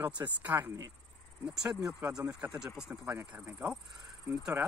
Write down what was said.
Proces karny. Przedmiot prowadzony w Katedrze Postępowania Karnego. To raz.